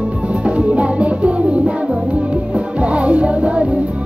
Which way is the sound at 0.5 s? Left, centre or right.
Right.